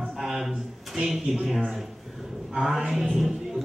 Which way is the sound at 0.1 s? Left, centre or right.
Centre.